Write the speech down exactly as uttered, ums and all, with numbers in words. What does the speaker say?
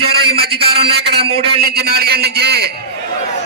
ఈ మధ్యకాలంలో ఇక్కడ మూడేళ్ళ నుంచి నాలుగేళ్ల నుంచి.